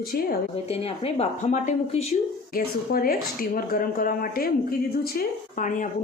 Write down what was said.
છે. હવે તેને આપણે બાફા માટે મૂકીશું. ગેસ ઉપર એક સ્ટીમર ગરમ કરવા માટે મૂકી દીધું છે. પાણી આપણું.